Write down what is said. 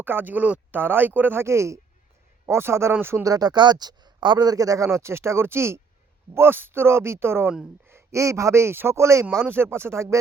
কাজগুলো তারাই করে থাকে। অসাধারণ সুন্দর একটা কাজ আপনাদেরকে দেখানোর চেষ্টা করছি, বস্ত্র বিতরণ। এইভাবেই সকলেই মানুষের পাশে থাকবেন।